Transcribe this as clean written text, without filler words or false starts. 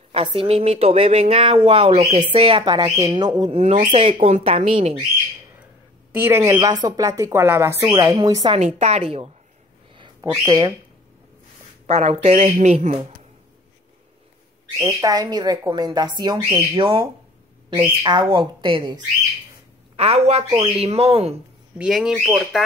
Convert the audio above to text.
Así mismito beben agua o lo que sea para que no se contaminen. Tiren el vaso plástico a la basura, es muy sanitario. Porque para ustedes mismos. Esta es mi recomendación que yo les hago a ustedes. Agua con limón, bien importante.